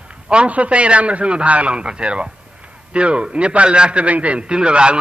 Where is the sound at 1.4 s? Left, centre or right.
Right.